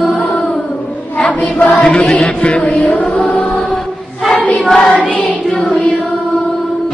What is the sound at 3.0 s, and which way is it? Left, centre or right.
Music, left.